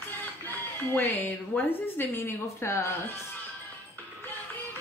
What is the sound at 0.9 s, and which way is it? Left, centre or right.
A woman's voice, left.